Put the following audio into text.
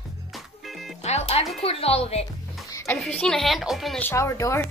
I recorded all of it. And if you've seen a hand open the shower door,